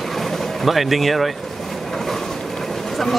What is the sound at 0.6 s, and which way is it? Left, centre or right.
Speech, centre.